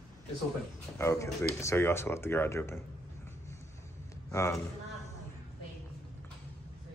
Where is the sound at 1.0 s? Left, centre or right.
Centre.